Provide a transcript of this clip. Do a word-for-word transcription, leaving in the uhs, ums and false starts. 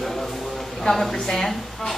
Ikaw mag-present?